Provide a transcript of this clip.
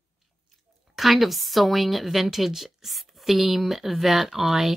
kind of sewing vintage theme that I